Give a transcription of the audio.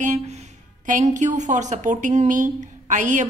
Thank you for supporting me. आइए।